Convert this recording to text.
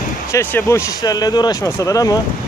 Keşke boş işlerle de uğraşmasalar ama.